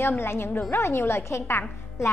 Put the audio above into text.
Lại nhận được rất là nhiều lời khen tặng là.